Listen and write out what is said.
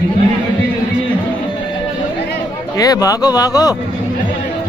ये भागो भागो।